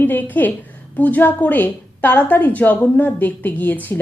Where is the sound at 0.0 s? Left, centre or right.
Left.